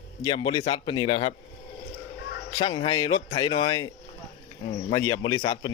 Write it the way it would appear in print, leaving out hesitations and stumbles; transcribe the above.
เยี่ยมบริษัทเพิ่นอีกแล้วครับ ช่างให้รถไถน้อย มาเยี่ยมบริษัทเพิ่น